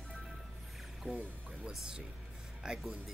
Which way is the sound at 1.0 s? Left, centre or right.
Right.